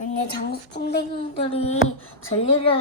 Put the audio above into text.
근데 장수풍뎅이들이 젤리를.